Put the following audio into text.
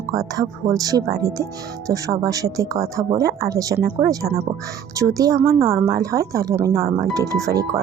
কথা বলছি বাড়িতে, তো সবার সাথে কথা বলে আলোচনা করে জানাবো। যদি আমার নর্মাল হয় তাহলে আমি নর্মাল ডেলিভারি।